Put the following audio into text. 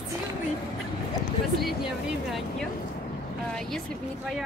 Активный в последнее время агент. Если бы не твоя